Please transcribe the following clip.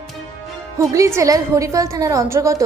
হুগলি জেলার হরিপাল থানার অন্তর্গত।